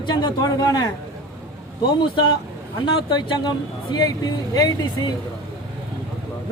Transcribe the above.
தொழிற்சங்க தோழர்களான தொமுச, அண்ணா தொழிற்சங்கம், CID, AITC.